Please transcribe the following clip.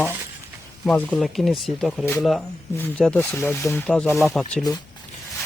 মাছগুলো কিনেছি তখন এগুলা যেটা ছিল একদম তাজা লাফাচ্ছিল।